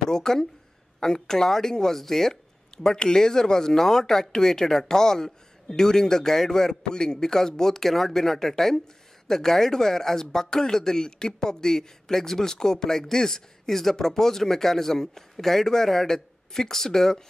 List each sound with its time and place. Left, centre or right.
0.1 s speech: centre